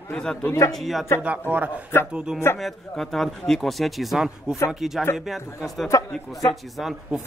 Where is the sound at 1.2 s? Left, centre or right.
Right.